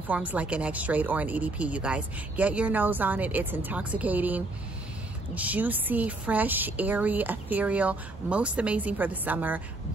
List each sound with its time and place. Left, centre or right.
0.1 s a woman's voice: centre